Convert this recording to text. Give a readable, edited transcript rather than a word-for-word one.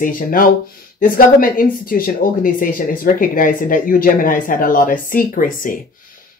Now, this government institution organization is recognizing that you Geminis had a lot of secrecy.